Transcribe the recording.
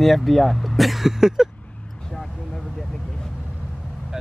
The FBI. Shots you'll never get in a game.